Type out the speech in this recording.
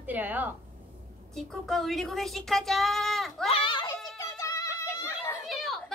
드려요. 디코과 올리고 회식하자. 와, 회식하자!